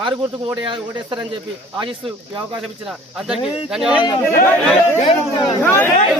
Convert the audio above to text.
Car గుర్తుకు ఓటేస్తారని చెప్పి ఆశిస్తూ ఈ అవకాశం ఇచ్చిన అందరికీ ధన్యవాదాలు.